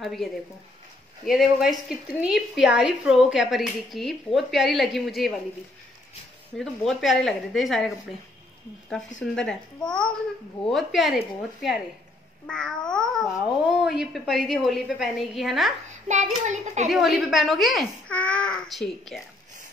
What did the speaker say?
अब ये देखो गाइस कितनी प्यारी फ्रॉक है परिधि की, बहुत प्यारी लगी मुझे ये वाली भी, मुझे तो बहुत प्यारे लग रहे थे ये सारे कपड़े, काफी सुंदर है, बहुत प्यारे, बहुत प्यारे। वाओ, ये परिधि होली पे पहनेगी है ना? मैं भी होली पे होली पे पहनोगे? हाँ ठीक है।